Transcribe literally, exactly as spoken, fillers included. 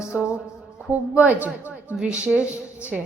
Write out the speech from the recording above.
ખૂબ જ વિશેષ છે.